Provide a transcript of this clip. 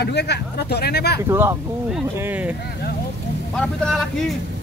Aduh, Kak, rodok rene, Pak. Idolaku. Pak Robi tengah lagi.